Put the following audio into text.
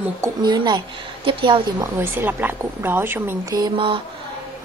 Một cụm như thế này. Tiếp theo thì mọi người sẽ lặp lại cụm đó cho mình thêm.